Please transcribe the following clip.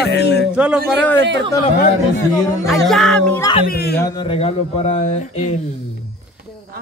Solo para despertar la Va a recibir un regalo. Allá, mira, en realidad no es regalo para él.